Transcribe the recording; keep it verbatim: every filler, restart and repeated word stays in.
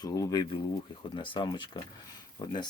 Голубих біловухих одна самочка, одне.